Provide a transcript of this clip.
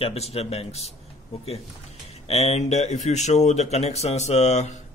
Capacitor banks. Okay, and if you show the connections.